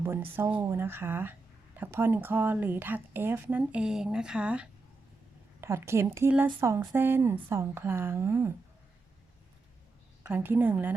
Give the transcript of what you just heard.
บนโซ่นะคะ ถักพอ1คอหรือถัก F นั่นเองนะคะ ถอดเข็มทีละ2เส้น2ครั้ง ครั้งที่1แล้ว